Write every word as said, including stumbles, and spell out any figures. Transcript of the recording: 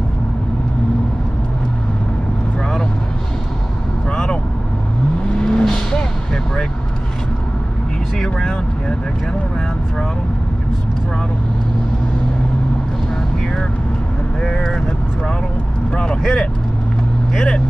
Throttle. Throttle. There. Okay, brake. Easy around. Yeah, they're gentle around. Throttle. Give some throttle. Come around here, and then there, and then throttle. Throttle. Hit it. Hit it.